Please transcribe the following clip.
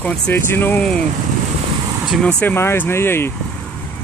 Acontecer de não ser mais, né? E aí?